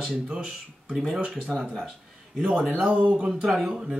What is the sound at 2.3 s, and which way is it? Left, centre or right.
A man's voice, centre.